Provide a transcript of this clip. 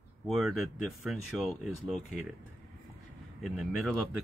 Where the differential is located. In the middle of the